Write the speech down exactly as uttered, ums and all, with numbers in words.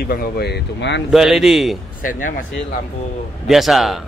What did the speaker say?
Bang Boy. Cuman dua L E D. Sennya masih lampu biasa.